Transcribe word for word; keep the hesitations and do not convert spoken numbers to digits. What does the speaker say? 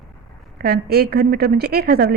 कारण एक घनमीटर म्हणजे एक हजार.